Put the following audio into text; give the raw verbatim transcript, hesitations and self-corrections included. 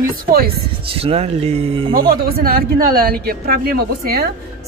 Yuz foiz. Tushunarli. Mabodo o'zini originali haligi problema bo'lsa ham.